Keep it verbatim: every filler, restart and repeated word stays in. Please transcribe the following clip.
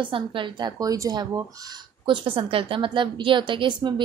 पसंद करता है, कोई जो है वो कुछ पसंद करता है। मतलब ये होता है कि इसमें भी।